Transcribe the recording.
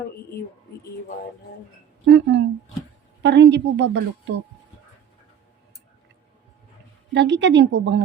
Iiwanan. Para hindi po babaluktot. Lagi ka din po bang